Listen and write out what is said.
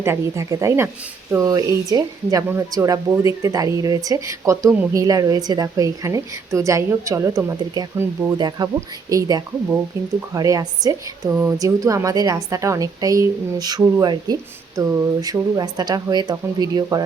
দাঁড়িয়ে থাকে, তাই না? তো এই যে যেমন হচ্ছে ওরা বউ দেখতে দাঁড়িয়ে রয়েছে, কত মহিলা রয়েছে দেখো এইখানে। তো যাই হোক, চলো তোমাদেরকে এখন বউ দেখাবো। এই দেখো বউ কিন্তু ঘরে আসছে। তো যেহেতু আমাদের রাস্তাটা অনেকটাই সরু আর কি, তো সরু রাস্তাটা হয়ে তখন ভিডিও করা।